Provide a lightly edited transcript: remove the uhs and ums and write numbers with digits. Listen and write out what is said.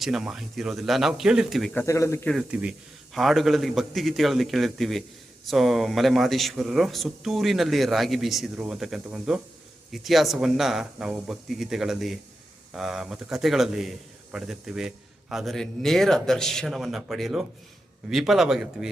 ಹೆಚ್ಚಿನ ಮಾಹಿತಿ ಇರೋದಿಲ್ಲ. ನಾವು ಕೇಳಿರ್ತೀವಿ, ಕಥೆಗಳಲ್ಲಿ ಕೇಳಿರ್ತೀವಿ, ಹಾಡುಗಳಲ್ಲಿ, ಭಕ್ತಿಗೀತೆಗಳಲ್ಲಿ ಕೇಳಿರ್ತೀವಿ. ಸೊ ಮಲೆ ಮಹದೇಶ್ವರರು ಸುತ್ತೂರಿನಲ್ಲಿ ರಾಗಿ ಬೀಸಿದರು ಅಂತಕ್ಕಂಥ ಒಂದು ಇತಿಹಾಸವನ್ನು ನಾವು ಭಕ್ತಿಗೀತೆಗಳಲ್ಲಿ ಮತ್ತು ಕಥೆಗಳಲ್ಲಿ ಪಡೆದಿರ್ತೀವಿ. ಆದರೆ ನೇರ ದರ್ಶನವನ್ನು ಪಡೆಯಲು ವಿಫಲವಾಗಿರ್ತೀವಿ.